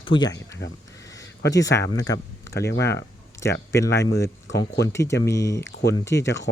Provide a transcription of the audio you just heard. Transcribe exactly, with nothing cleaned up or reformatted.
ผู้ใหญ่นะครับ ข้อที่สามนะครับเขาเรียกว่าจะเป็นลายมือของคนที่จะมีคนที่จะค